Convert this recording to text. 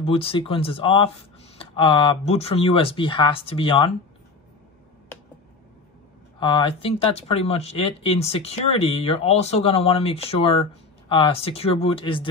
Boot sequence is off. Boot from USB has to be on. I think that's pretty much it. In security, you're also going to want to make sure SecureBoot is